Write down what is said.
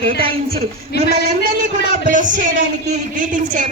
కేటాయించి మిమ్మల్ని అందరినీ కూడా బ్లెస్ చేయడానికి, గ్రీటింగ్స్.